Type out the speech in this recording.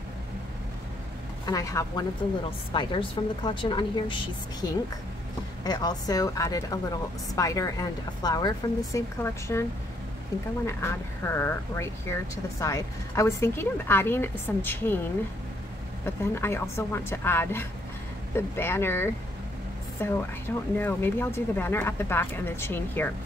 And I have one of the little spiders from the collection on here. She's pink. I also added a little spider and a flower from the same collection. I think I want to add her right here to the side. I was thinking of adding some chain, but then I also want to add the banner. So I don't know. Maybe I'll do the banner at the back and the chain here.